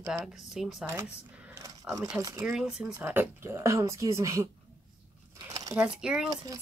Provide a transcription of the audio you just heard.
Bag, same size. It has earrings inside. Excuse me. It has earrings.